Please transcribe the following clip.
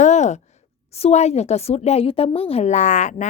อ ซั่วเนี่ยก็สุดแล้วอยู่แต่มึงหั้นล่ะนะ